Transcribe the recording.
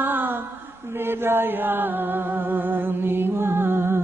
Vedayani.